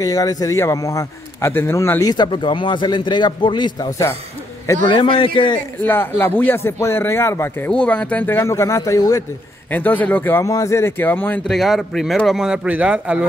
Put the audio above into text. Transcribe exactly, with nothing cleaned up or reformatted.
Llegar ese día vamos a, a tener una lista porque vamos a hacer la entrega por lista. O sea, el problema es que la, la bulla se puede regar, va, que uh, van a estar entregando canastas y juguetes. Entonces lo que vamos a hacer es que vamos a entregar, primero vamos a dar prioridad a los